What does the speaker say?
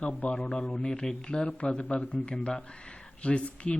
Of బరోడాలోని regular ప్రాతిపదికన కింద రిస్కీ.